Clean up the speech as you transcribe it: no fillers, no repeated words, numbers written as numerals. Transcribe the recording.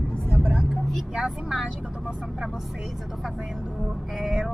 Blusinha branca. E as imagens que eu tô mostrando pra vocês, eu tô fazendo.